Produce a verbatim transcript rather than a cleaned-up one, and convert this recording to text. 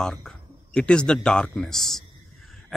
It is the darkness.